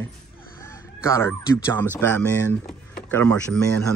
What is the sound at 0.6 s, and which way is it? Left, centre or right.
Speech, centre.